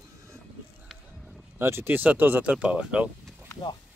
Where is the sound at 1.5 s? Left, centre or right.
Right.